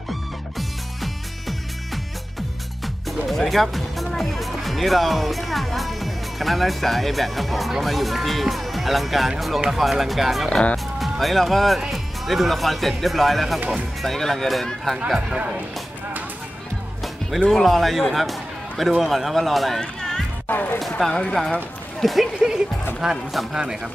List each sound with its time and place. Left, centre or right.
0.1 s music: centre
3.3 s speech: centre
15.0 s speech: centre
17.5 s speech: centre
19.8 s music: centre
20.4 s speech: left
21.3 s speech: centre